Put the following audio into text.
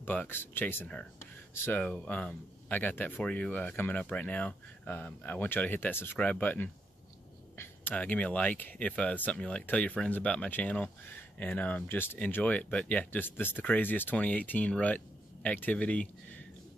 Bucks chasing her. So I got that for you coming up right now. I want y'all to hit that subscribe button. Give me a like if something you like. Tell your friends about my channel, and just enjoy it. But yeah, just this is the craziest 2018 rut activity.